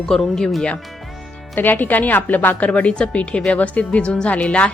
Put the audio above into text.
करून घेऊया. तर या ठिकाणी आपलं बाकरवडीचं पीठ हे व्यवस्थित भिजून झालेलं आहे.